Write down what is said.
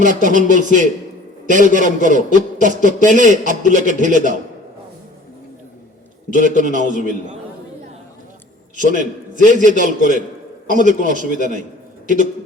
তখন বলছে, তেল গরম করো, উত্তপ্ত তেলে আব্দুল্লাহকে ঢেলে দাও। জোরে কোন নাউজুবিল্লাহ। শোনেন, যে যে দল করেন আমাদের কোনো অসুবিধা নাই, কিন্তু।